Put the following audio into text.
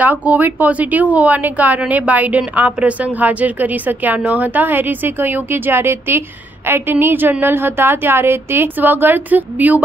Covid positive હોવાને કારણે Biden આ પ્રસંગ હાજર કરી શક્યા ન હતા. હેરિસે કહ્યું કે જ્યારે તે એટર્ની જનરલ હતા ત્યારે તે સ્વર્ગસ્થ.